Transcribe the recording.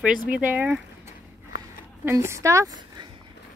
Frisbee there and stuff.